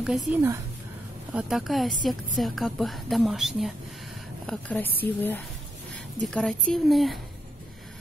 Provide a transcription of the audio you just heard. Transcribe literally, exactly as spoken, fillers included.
Магазина такая секция как бы домашняя, красивые, декоративные.